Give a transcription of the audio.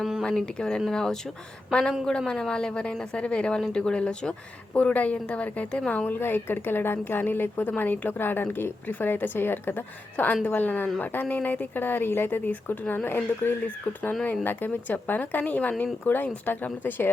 మన ఇంటికి ఎవరైనా రావచ్చు, మనం కూడా మన వాళ్ళు ఎవరైనా సరే వేరే వాళ్ళ ఇంటికి కూడా వెళ్ళొచ్చు. పురుడు అయ్యేంత వరకు అయితే మామూలుగా ఎక్కడికి వెళ్ళడానికి కానీ లేకపోతే మన ఇంట్లోకి రావడానికి ప్రిఫర్ అయితే చేయరు కదా. సో అందువలన అనమాట నేనైతే ఇక్కడ రీల్ అయితే తీసుకుంటున్నాను. ఎందుకు రీల్ తీసుకుంటున్నాను నేను ఇందాకే మీకు చెప్పాను, కానీ ఇవన్నీ కూడా ఇన్స్టాగ్రామ్లో అయితే షేర్.